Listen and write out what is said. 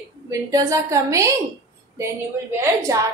Winters are coming. Then you will wear jacket.